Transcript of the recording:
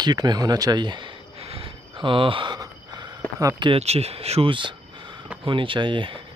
Kit में होना चाहिए। आपके अच्छे शूज़ होने चाहिए।